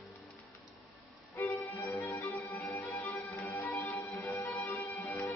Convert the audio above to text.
(no speech)